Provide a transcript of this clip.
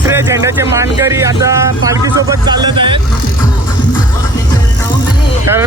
दुसऱ्या झेंड्याचे मानकरी आता पालखीसोबत चालत आहेत, कारण.